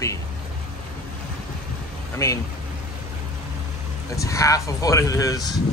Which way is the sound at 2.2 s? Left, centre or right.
Centre.